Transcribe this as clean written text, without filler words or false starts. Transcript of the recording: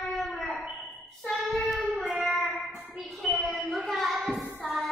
Sunroom where we can look out at the sun.